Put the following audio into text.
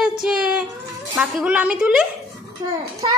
হয়েছে। বাকিগুলো আমি তুলি।